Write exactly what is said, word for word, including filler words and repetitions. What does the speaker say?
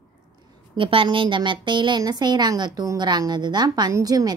இங்கே பாருங்கள், இந்த மெத்தையில் என்ன செய்கிறாங்க? தூங்குறாங்க. அதுதான் பஞ்சு மெத்தை.